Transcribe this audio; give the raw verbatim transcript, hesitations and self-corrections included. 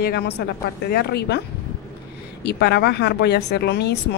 Llegamos a la parte de arriba y para bajar voy a hacer lo mismo.